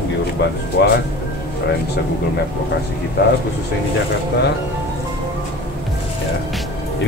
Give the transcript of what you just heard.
Di Urban Squad. Kalian bisa Google Map lokasi kita, khususnya di Jakarta. Ya. Ini.